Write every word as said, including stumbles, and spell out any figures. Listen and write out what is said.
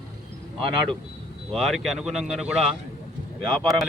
ఆనాడు వారికి అనుగుణంగా కూడా వ్యాపారం.